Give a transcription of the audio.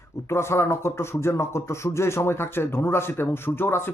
উত্তরাষাঢ়া নক্ষত্র সূর্যের নক্ষত্র। সূর্য এই সময় থাকছে ধনুরাশিতে এবং সূর্য রাশি।